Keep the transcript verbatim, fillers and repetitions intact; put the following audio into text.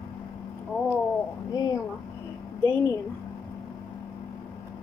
Oh, yeah. Damien.